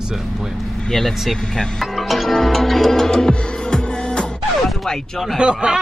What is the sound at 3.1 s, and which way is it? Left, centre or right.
Music, left.